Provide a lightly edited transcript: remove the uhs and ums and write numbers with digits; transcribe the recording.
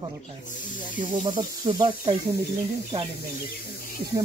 होता है कि वो मतलब सुबह कैसे निकलेंगे, क्या निकलेंगे इसमें।